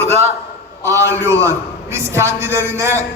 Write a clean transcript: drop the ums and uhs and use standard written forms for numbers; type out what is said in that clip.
Burada ağırlıyorlar. Biz kendilerine